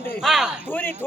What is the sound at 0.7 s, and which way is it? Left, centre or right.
Speech, left.